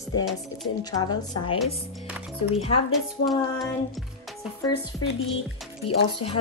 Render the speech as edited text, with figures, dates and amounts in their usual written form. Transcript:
This, it's in travel size. So we have this one. So first Fridi. We also have